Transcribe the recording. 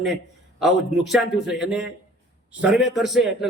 આવું નુકસાન થયું છે એને સર્વે કરશે એટલે.